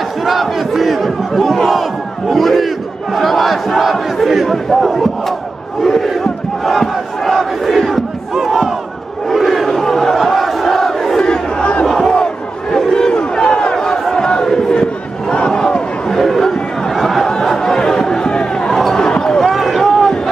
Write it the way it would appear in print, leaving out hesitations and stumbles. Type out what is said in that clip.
Será vencido! O povo unido jamais será vencido! O povo unido jamais será vencido! O povo unido jamais será vencido! O povo unido jamais será vencido!